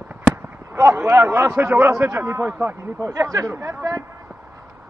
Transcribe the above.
Oh, wow, well done, Sergio, well done, Sergio. Knee post, Parky, knee post. Yes, yes.